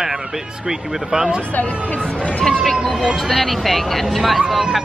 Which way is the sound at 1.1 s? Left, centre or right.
Right.